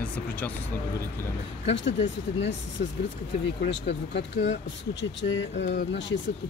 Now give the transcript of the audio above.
За съпричастност на доверителя ми. Как ще действате днес с гръцката ви колежка адвокатка в случай, че нашия съд